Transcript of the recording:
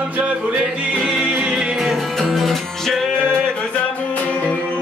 Je vous l'ai dit, j'ai deux amours.